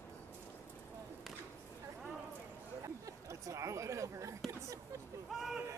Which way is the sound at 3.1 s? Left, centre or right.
Right.